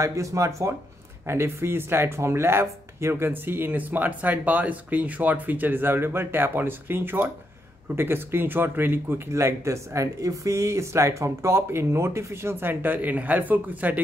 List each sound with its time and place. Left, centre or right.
0.0 s speech: right
9.3 s speech: right